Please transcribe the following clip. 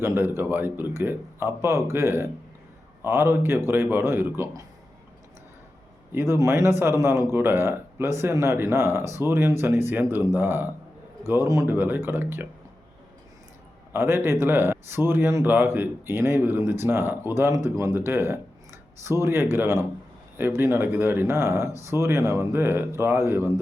கண்டம் இருக்க வாய்ப்பு இருக்குது. அப்பாவுக்கு ஆரோக்கிய குறைபாடும் இருக்கும். இது மைனஸாக இருந்தாலும் கூட ப்ளஸ் என்ன அப்படின்னா, சூரியன் சனி சேர்ந்துருந்தால் கவர்மெண்ட் வேலை கிடைக்கும். அதே டயத்தில் சூரியன் ராகு இணைவு இருந்துச்சுன்னா, உதாரணத்துக்கு வந்துட்டு சூரிய கிரகணம் எப்படி நடக்குது அப்படின்னா, சூரியனை வந்து ராகு வந்து.